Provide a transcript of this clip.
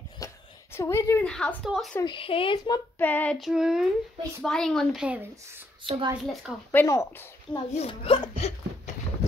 So we're doing house tour. So here's my bedroom. We're spying on the parents. So guys, let's go. We're not. No, you are.